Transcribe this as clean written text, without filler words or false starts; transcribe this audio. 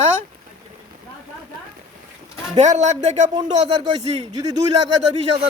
হ্যাঁ, 1.5 লাখ দেখে 15,000 কইছি, যদি 2 লাখ হয় তো 20,000।